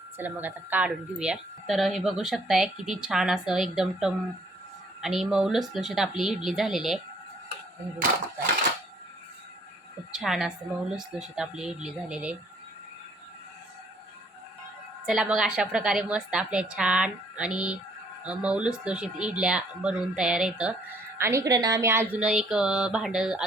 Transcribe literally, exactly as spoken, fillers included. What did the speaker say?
चला मग आता काढून घेऊया. तर हे बघू शकताय किती छान असं एकदम टम आणि मऊ लुसलुशीत आपली इडली झालेली आहे. हे बघू शकताय, खूप छान असं मऊ लुसलुशीत आपली इडली झालेली आहे. चला मग अशा प्रकारे मस्त आपल्या छान आणि मऊ लुसलुशीत इडल्या बनवून तयार येतं. आणि इकडं ना आम्ही अजून एक भांडं.